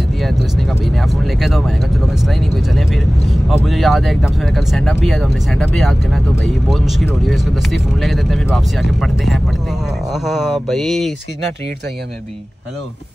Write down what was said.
दिया है। तो इसने कहा भाई नया फ़ोन लेके दो, मैंने कहा चलो मसला ही नहीं कोई, चलें फिर। और मुझे याद है एकदम से मैंने कल सेंडअप भी है, तो हमने सेंडअप भी याद करना है, तो भाई बहुत मुश्किल हो रही है, इसको दस्ती फ़ोन लेके देते हैं, फिर वापसी आके पढ़ते हैं। हाँ भाई इसकी ना ट्रीट चाहिए हमें भी। हेलो।